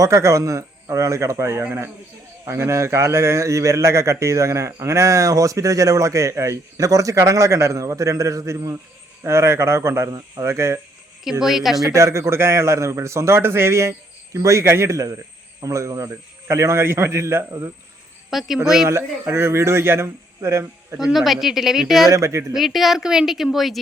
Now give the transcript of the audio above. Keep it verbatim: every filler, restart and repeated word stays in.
സ്ട്രോക്കൊക്കെ വന്ന് ഒരാൾ കിടപ്പായി. അങ്ങനെ അങ്ങനെ കാല ഈ വിരലൊക്കെ കട്ട് ചെയ്ത് അങ്ങനെ അങ്ങനെ ഹോസ്പിറ്റൽ ചിലവുകളൊക്കെ ആയി. പിന്നെ കുറച്ച് കടങ്ങളൊക്കെ ഉണ്ടായിരുന്നു. പത്ത് രണ്ട് ലക്ഷത്തിന് ഏറെ കടമൊക്കെ ഉണ്ടായിരുന്നു. അതൊക്കെ കിംബോയി പിന്നെ വീട്ടുകാർക്ക് കൊടുക്കാനേ ഉള്ളായിരുന്നു. പിന്നെ സ്വന്തമായിട്ട് സേവ് ചെയ്യാൻ കിംബോയി കഴിഞ്ഞിട്ടില്ല ഇതുവരെ. നമ്മൾ സ്വന്തമായിട്ട് കല്യാണം കഴിക്കാൻ പറ്റില്ല. അത് ഒരു അപ്പൊ കിംബോയി നല്ല ഒരു വീട് വയ്ക്കാനും ഇതുവരെ ഒന്നും പറ്റിയിട്ടില്ല. വീട്ടുകാർ ഇതുവരെ പറ്റിയിട്ടില്ല. വീട്ടുകാർക്ക് വേണ്ടി കിംബോയി.